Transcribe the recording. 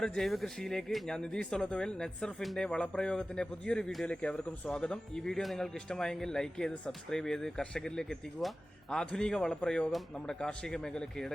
ജൈവ കൃഷിയിലേക്ക് ഞാൻ നിതീഷ് തൊളത്തുവേൽ. നെറ്റ്സർഫിന്റെ വളപ്രയോഗത്തിന്റെ പുതിയൊരു വീഡിയോയിലേക്ക് ഏവർക്കും സ്വാഗതം. ഈ വീഡിയോ നിങ്ങൾക്ക് ഇഷ്ടമായെങ്കിൽ ലൈക്ക് ചെയ്ത് സബ്സ്ക്രൈബ് ചെയ്ത് കർഷകരിലേക്ക് എത്തിക്കുക. ആധുനിക വളപ്രയോഗം നമ്മുടെ കാർഷിക മേഖല.